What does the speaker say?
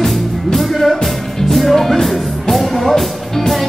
Look it up, T.O.B. Homeboys.